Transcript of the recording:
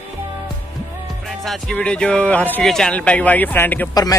Friends आज की video जो हर्षु के चैनल पर आएगी फ्रेंड के ऊपर मैं।